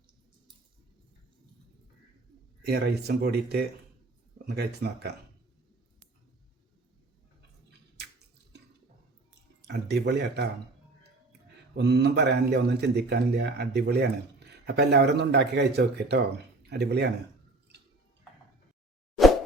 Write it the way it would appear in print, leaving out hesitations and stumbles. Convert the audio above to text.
ഈ റൈസും കൂടിയിട്ട് ഒന്ന് കഴിച്ച് നോക്കാം. അടിപൊളിയാട്ടാ, ഒന്നും പറയാനില്ല, ഒന്നും ചിന്തിക്കാനില്ല, അടിപൊളിയാണ്. അപ്പോൾ എല്ലാവരും ഒന്ന് ഉണ്ടാക്കി കഴിച്ച് നോക്ക് കേട്ടോ, അടിപൊളിയാണ്.